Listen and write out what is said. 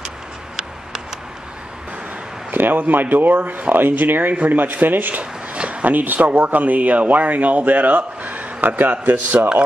Okay, now with my door engineering pretty much finished, I need to start work on the wiring all that up. I've got this